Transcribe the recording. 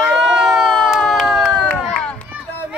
그다음에.